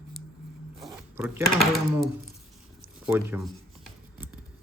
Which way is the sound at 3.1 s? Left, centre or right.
Centre.